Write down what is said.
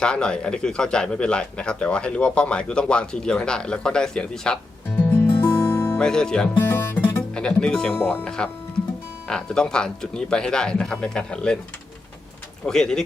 ช้าหน่อย อันนี้คือเข้าใจไม่เป็นไรนะครับ แต่ว่าให้รู้ว่าเป้าหมายคือต้องวางทีเดียวให้ได้ แล้วก็ได้เสียงที่ชัด ไม่ใช่เสียง อันเนี้ยนี่คือเสียงบอร์ดนะครับ อาจจะต้องผ่านจุดนี้ไปให้ได้นะครับ ในการหัดเล่น โอเคทีนี้